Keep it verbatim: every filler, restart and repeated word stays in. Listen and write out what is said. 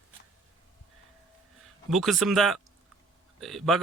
Bu kısımda bagaj